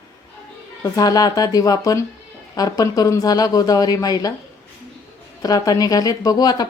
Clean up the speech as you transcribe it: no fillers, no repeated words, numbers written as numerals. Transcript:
तर झाला आता दिवा पण अर्पण करून झाला गोदावरी माईला. तर आता निघालेत, बघू आता.